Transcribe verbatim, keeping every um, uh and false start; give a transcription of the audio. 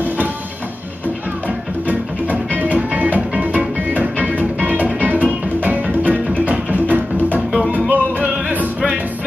No more will this strange.